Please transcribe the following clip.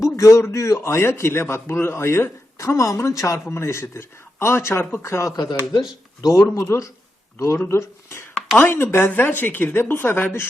Bu gördüğü ayak ile bak burada ayı tamamının çarpımına eşittir. A çarpı K kadardır. Doğru mudur? Doğrudur. Aynı benzer şekilde bu sefer de